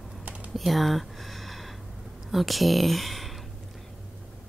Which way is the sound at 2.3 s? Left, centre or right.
Centre.